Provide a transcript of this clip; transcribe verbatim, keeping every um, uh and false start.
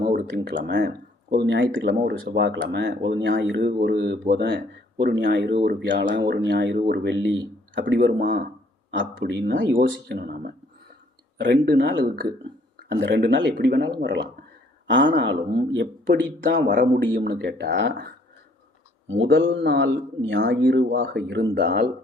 ஒரு திங்கக்கிழமை, ஒரு ஞாயிற்றுக்கிழமை ஒரு செவ்வாய்க்கிழமை, ஒரு ஞாயிறு ஒரு புதன், ஒரு ஞாயிறு ஒரு வியாழன், ஒரு ஞாயிறு ஒரு வெள்ளி, அப்படி வருமா அப்படின்னா யோசிக்கணும் நாம். ரெண்டு நாள் இருக்குது. அந்த ரெண்டு நாள் எப்படி வேணாலும் வரலாம். ஆனாலும் எப்படித்தான் வர முடியும்னு கேட்டால், முதல் நாள் ஞாயிறுவாக இருந்தால்.